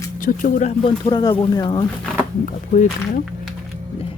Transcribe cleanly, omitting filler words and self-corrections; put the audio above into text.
저쪽으로 한번 돌아가 보면 뭔가 보일까요? 네.